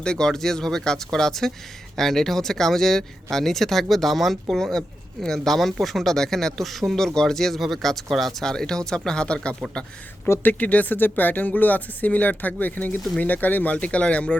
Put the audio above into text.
গর্জিয়াসভাবে কাজ করা আছে। অ্যান্ড এটা হচ্ছে কামিজের নিচে থাকবে দামান পোর্শনটা দেখেন এত সুন্দর গর্জিয়াসভাবে কাজ করা আছে। আর এটা হচ্ছে আপনার হাতার কাপড়টা। প্রত্যেকটি ড্রেসের যে প্যাটার্নগুলো আছে সিমিলার থাকবে। এখানে কিন্তু মিনাকারি multi colour embroidery.